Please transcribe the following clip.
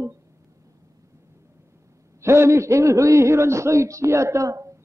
He mihring hlui hi rawn sawi chhiat a.